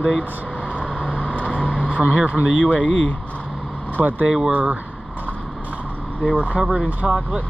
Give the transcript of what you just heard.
Dates from here, from the UAE, but they were covered in chocolate.